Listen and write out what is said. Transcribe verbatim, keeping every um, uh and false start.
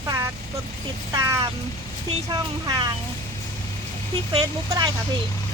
ฝากกดติดตามที่ช่องทาง ที่ Facebook ก็ได้ค่ะพี่